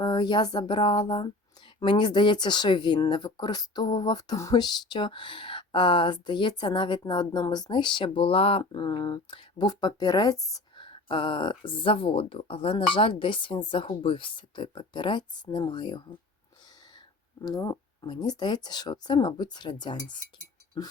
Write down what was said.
Я забрала. Мені здається, що й він не використовував, тому що, здається, навіть на одному з них ще був папірець з заводу, але, на жаль, десь він загубився, той папірець, немає його. Ну, мені здається, що це, мабуть, радянський.